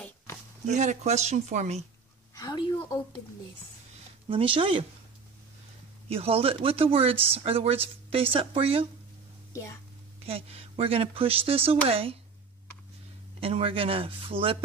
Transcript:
You had a question for me. How do you open this? Let me show you. You hold it with the words. Are the words face up for you? Yeah. Okay, we're going to push this away and we're going to flip